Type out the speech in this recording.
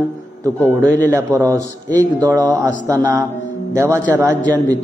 तुका उडयलेल्या परस एक दोळो आसतना देवाच्या राज्यान भितर.